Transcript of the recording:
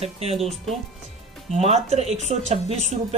सकते हैं दोस्तों, मात्र 126 रुपये।